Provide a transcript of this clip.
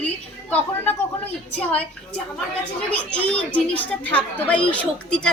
কখনো না কখনো ইচ্ছে হয় যে আমার কাছে যদি এই জিনিসটা থাকতো বা এই শক্তিটা।